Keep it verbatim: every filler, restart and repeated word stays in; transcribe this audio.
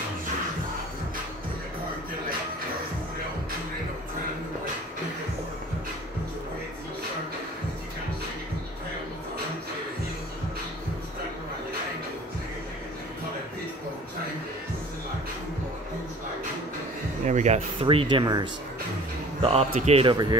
And we got three dimmers. The Optic eight over here.